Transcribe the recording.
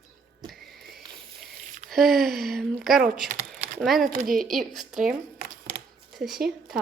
Коротше, у мене тут є X3. Це всі? Так.